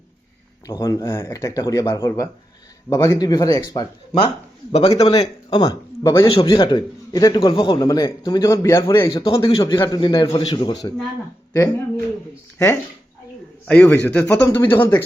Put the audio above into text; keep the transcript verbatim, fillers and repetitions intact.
তখন একটা একটা করিয়া বার করবা। বাবা কিন্তু এই ব্যাপারে এক্সপার্ট। মা, বাবা কিন্তু মানে, ও মা, বাবা যে সবজি কাটোই, এটা একটু গল্প কম না, মানে তুমি যখন বিয়ার পরে আইছো তখন থেকে সবজি কাটুনি না এর পরে শুরু করছো? না না। তে? আমি আমি হ্যাঁ, আইও হয়েছো। প্রথম তুমি যখন দেখছো।